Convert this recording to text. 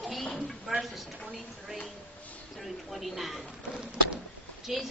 Verses 23 through 29. Jesus.